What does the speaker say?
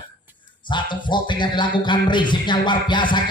Satu floating yang dilakukan, prinsipnya luar biasa.